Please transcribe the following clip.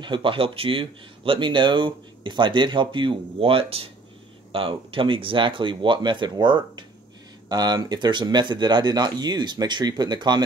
Hope I helped you. Let me know if I did help you, tell me exactly what method worked. If there's a method that I did not use, make sure you put in the comment.